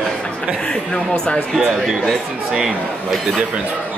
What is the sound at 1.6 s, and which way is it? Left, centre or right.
Speech, centre.